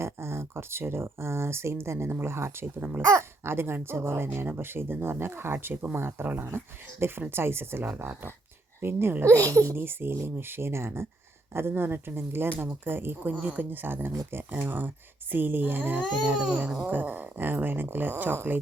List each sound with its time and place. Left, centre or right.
0.0 s speech: right
4.4 s speech: right
9.2 s speech: right
9.7 s speech: right
16.2 s speech: right
16.8 s speech: right